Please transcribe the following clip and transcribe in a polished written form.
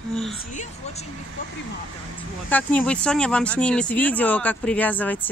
Слинг очень легко приматывать. Вот. Как-нибудь Соня вам снимет видео, как привязывать.